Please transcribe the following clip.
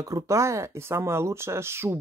Крутая и самая лучшая шуба.